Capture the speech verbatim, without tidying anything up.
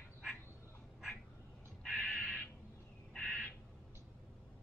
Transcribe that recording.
(no speech)